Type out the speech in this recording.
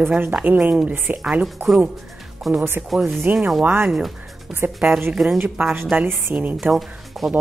Vai ajudar. E lembre-se, alho cru. Quando você cozinha o alho, você perde grande parte da alicina. Então, coloque.